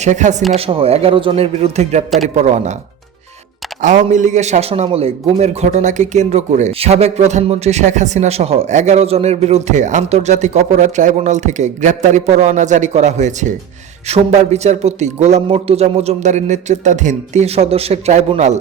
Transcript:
শেখ হাসিনা সহ ১১ জনের বিরুদ্ধে গ্রেপ্তারি পরোয়ানা। আওয়ামী লীগের শাসনামলে গুমের ঘটনাকে কেন্দ্র করে সাবেক প্রধানমন্ত্রী শেখ হাসিনা সহ ১১ জনের বিরুদ্ধে আন্তর্জাতিক অপরাধ ট্রাইব্যুনাল থেকে গ্রেপ্তারি পরোয়ানা জারি করা হয়েছে। সোমবার বিচারপতি গোলাম মর্তুজা মজুমদারের নেতৃত্বাধীন ৩ সদস্যের ট্রাইব্যুনাল।